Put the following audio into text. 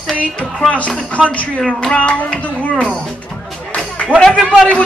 State, across the country, and around the world, where everybody would.